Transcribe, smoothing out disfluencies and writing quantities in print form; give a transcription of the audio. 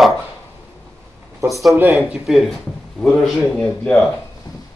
Так, подставляем теперь выражение для